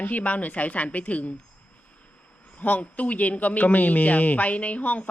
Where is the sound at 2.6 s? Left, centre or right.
Left.